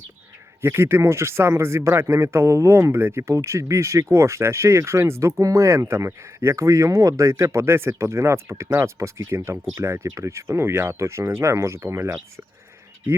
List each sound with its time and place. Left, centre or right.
0.6 s speech: right